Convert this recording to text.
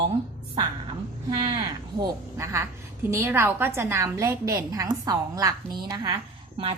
3 5 6 นะคะ ทีนี้เราก็จะนำเลขเด่นทั้ง 2 หลักนี้นะคะ มา